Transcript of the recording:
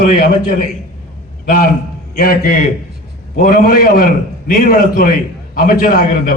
அமைச்சரை நான் எனக்கு போன முறை அவர் நீர்வளத்துறை அமைச்சராக இருந்தவர்.